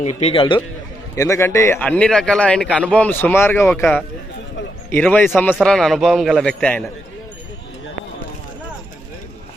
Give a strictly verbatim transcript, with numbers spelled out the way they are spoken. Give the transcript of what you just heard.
ఇప్పగలడు. ఎందుకంటే అన్ని రకాల ఆయనకు అనుభవం, సుమారుగా ఒక ఇరవై సంవత్సరాల అనుభవం గల వ్యక్తి ఆయన.